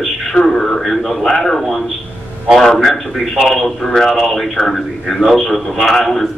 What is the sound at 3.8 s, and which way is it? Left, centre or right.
Speech, centre.